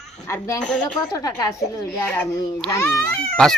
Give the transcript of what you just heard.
আর ব্যাংকে যে কত টাকা ছিল এটা আর আমি জানি না।